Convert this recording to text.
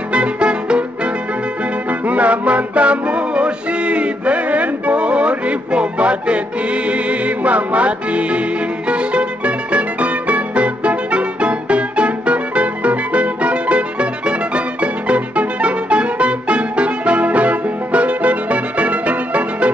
Να μ' ανταμώσει δεν μπορεί, φοβάται τη μαμά της.